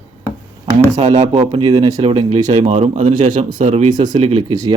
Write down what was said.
അങ്ങനെ Sahal app open ചെയ്തതിനു ശേഷം ഇവിടെ ഇംഗ്ലീഷായി മാറും. അതിനുശേഷം സർവീസസിൽ ക്ലിക്ക് ചെയ്യുക.